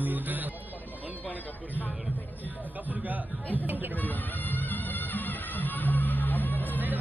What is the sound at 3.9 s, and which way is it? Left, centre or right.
Music, left.